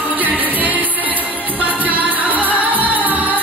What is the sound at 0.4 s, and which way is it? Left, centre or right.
Music, right.